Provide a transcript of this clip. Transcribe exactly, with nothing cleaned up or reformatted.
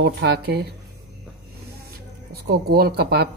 उठा के उसको गोल कबाब।